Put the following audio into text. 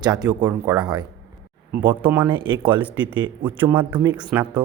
জাতীয়করণ করা হয়। বর্তমানে এই কলেজটিতে উচ্চ মাধ্যমিক, স্নাতক।